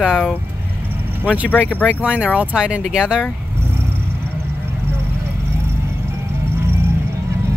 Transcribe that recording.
So once you break a brake line, they're all tied in together.